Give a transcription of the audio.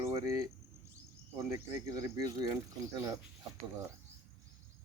ಇಳುವರಿ 1 ಎಕರೆಗೆ ಇದರ ಬೀಜ 8 ಕ್ವಿಂಟಲ್ ಹತ್ತದ.